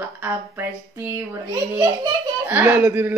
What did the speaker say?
أبا جدي وريني. لا لا ديري.